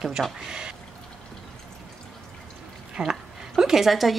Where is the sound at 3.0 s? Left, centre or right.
Centre.